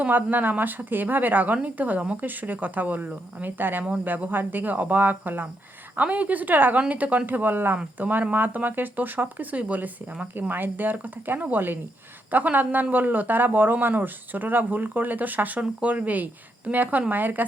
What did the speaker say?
আদনান আমার সাথে এভাবে রাগান্বিত হয়ে ধমকের সুরে কথা বলল। আমি তার এমন ব্যবহার দেখে অবাক হলাম। আমিও কিছুটা রাগান্বিত কণ্ঠে বললাম, তোমার মা তোমাকে তো সব কিছুই বলেছে, আমাকে মায়ের দেওয়ার কথা কেন বলেনি? তখন আদনান বলল, তারা বড় মানুষ, ছোটরা ভুল করলে তো শাসন করবেই। তুমি এখন মায়ের কাছে।